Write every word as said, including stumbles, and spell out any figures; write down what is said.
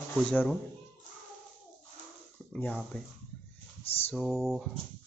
पूजा room यहाँ पे। सो।